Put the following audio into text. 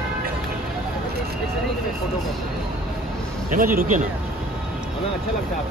हेमा जी रुकिए ना। हमें अच्छा लगता है।